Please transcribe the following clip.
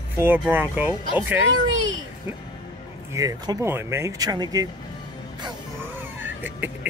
Ford Bronco. Okay. Sorry. Yeah, come on, man. You trying to get...